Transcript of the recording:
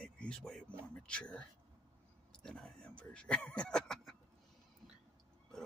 He's way more mature than I am for sure. But